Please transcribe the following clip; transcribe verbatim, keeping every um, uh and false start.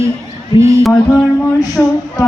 অধর্মস্য।